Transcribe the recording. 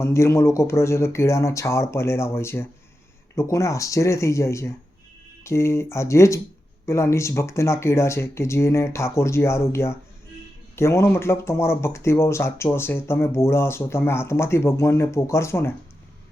મંદિરમાં લોકો પ્રવેશે તો કેળાના છાળ પડેલા હોય છે. લોકોને આશ્ચર્ય થઈ જાય છે કે આજે જ પેલા નીચ ભક્તના કેળા છે કે જેને ઠાકોરજી આરોગ્યા. કહેવાનો મતલબ, તમારો ભક્તિભાવ સાચો હશે, તમે ભોળા હશો, તમે આત્માથી ભગવાનને પોકારશો ને.